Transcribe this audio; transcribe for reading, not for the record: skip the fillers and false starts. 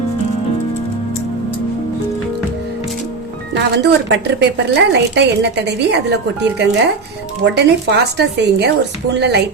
நான் வந்து ஒரு பட்டர் பேப்பரில் லைட்டாக எண்ணெய் தடவி அதில் கொட்டியிருக்கேங்க. உடனே ஃபாஸ்ட்டாக செய்யுங்க. ஒரு ஸ்பூனில் லைட்டாக.